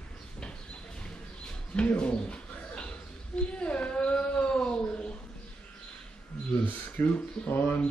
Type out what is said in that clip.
Ew. Ew. The scoop on